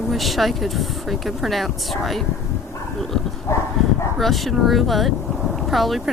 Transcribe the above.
Wish I could freaking pronounce right. Russian roulette. Probably.